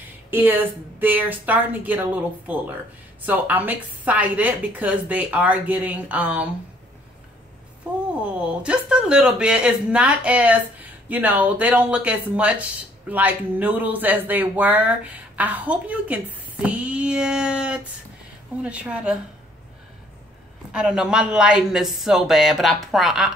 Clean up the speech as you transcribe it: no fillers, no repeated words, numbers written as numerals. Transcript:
Is they're starting to get a little fuller. So I'm excited because they are getting full just a little bit. It's not as, you know, they don't look as much like noodles as they were. I hope you can see it. I want to try to, I don't know, my lighting is so bad, but I